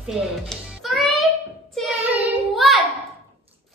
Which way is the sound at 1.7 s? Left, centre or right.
Centre.